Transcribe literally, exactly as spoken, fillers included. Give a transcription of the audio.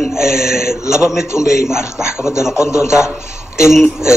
Laba mid unbay maarata maxkamadda noqon doontaa in.